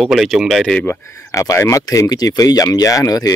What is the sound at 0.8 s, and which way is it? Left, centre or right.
Speech, left.